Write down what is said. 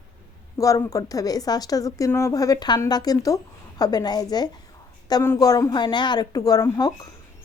গরম করতে হবে। এই চাষটা কোনোভাবে ঠান্ডা কিন্তু হবে না, এই যে তেমন গরম হয় না, আর একটু গরম হোক।